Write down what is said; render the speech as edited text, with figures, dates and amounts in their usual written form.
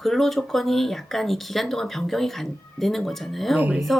근로조건이 약간 이 기간 동안 변경이 되는 거잖아요. 네. 그래서